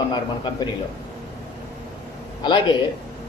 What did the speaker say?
ఉన్నారు మన కంపెనీలో. అలాగే.